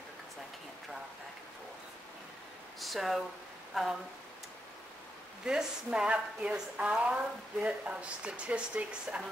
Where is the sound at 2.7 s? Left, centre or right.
Centre.